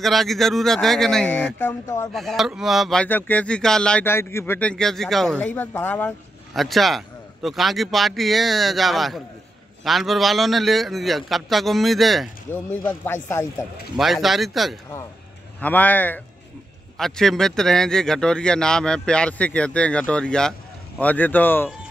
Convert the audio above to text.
बकरा की जरूरत है कि नहीं है? तुम तो और बकरा। और भाई साहब कैसी का लाइट वाइट की फिटिंग कैसी का हो? बस बराबर। अच्छा, तो कहाँ की पार्टी है जावा? कानपुर वालों ने ले, कब तक उम्मीद है? ये उम्मीद बस 22 तारीख तक। 22 तारीख तक? हाँ। हमारे अच्छे मित्र हैं जी, घटोरिया नाम है, प्यार से कहते हैं घटोरिया। और ये तो।